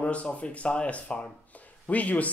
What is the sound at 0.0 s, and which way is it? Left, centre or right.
Speech, left.